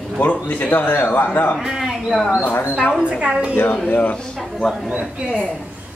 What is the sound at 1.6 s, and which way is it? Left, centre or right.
Speech, centre.